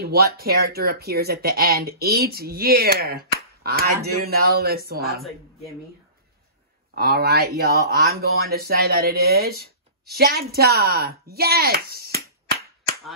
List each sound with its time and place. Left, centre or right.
0.0 s speech: right
7.0 s speech: right